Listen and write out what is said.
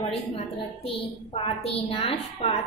बड़ी मात्रा ती, पाती नाशपाती।